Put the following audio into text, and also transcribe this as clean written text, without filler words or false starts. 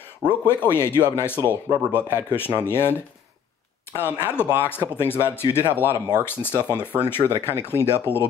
Real quick, oh yeah, you do have a nice little rubber butt pad cushion on the end. Out of the box, a couple things about it too. It did have a lot of marks and stuff on the furniture that I kind of cleaned up a little